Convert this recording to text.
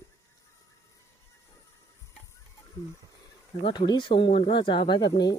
แล้วก็ถั่วลิสงมนก็จะเอาไว้แบบนี้